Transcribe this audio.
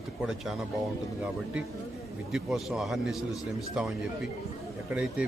కూడా చాలా బాగుంటుంది. కాబట్టి విద్య కోసం అహర్నిశలు శ్రమిస్తామని చెప్పి ఎక్కడైతే.